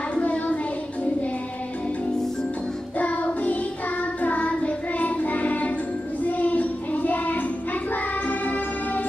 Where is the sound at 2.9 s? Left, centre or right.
Left.